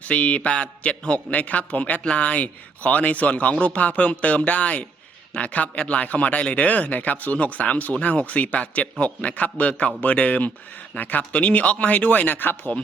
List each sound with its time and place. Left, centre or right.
0.0 s a man's voice: left